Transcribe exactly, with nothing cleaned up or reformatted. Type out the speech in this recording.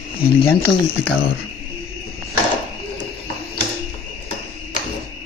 El llanto del pecador.